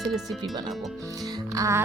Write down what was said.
Recipe বানাবো। আর।